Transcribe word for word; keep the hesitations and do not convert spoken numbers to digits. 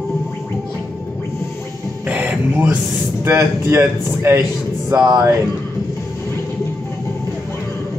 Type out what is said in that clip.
Ey, muss das jetzt echt sein?